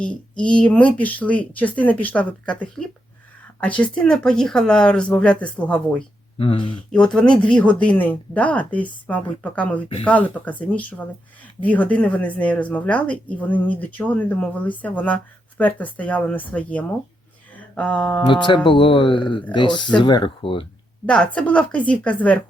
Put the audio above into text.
І ми пішли, частина пішла випікати хліб, а частина поїхала розмовляти з Луговой. І от вони 2 години, да, десь, мабуть, поки ми випікали, поки замішували, 2 години вони з нею розмовляли, і вони ні до чого не домовилися. Вона вперто стояла на своєму. Ну, це було десь зверху. Да, це була вказівка зверху.